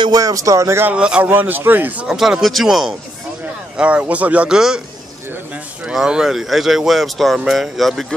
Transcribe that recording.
Webstar, nigga, I run the streets. I'm trying to put you on. All right, what's up? Y'all good? Yeah, man. Alrighty. AJ Webstar, man. Y'all be good.